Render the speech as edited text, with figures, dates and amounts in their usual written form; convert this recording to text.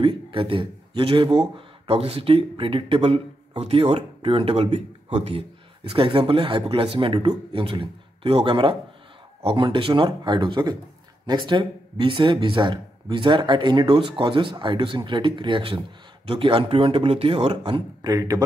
भी कहते हैं। ये जो है वो टॉक्सिसिटी प्रेडिक्टेबल होती है और प्रिवेंटेबल भी होती है। इसका एग्जांपल है hypoglycaemia due to insulin. तो ये हो गया हमारा ऑगमेंटेशन और high dose. Okay, next है बी से है bizarre. Bizarre at any dose causes idiosyncratic reaction, जो कि अनप्रिवेंटेबल होती है और अनप्रेडिक्टेबल।